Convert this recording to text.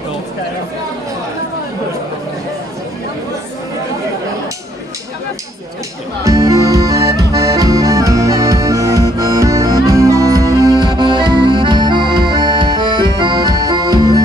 (no speech)